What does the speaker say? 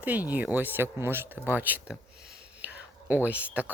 Її, ось як можете бачити. Ось така.